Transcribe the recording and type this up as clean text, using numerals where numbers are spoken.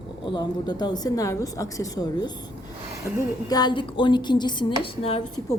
Olan burada dal ise nervus accessorius. Bu geldik 12. sinir nervus.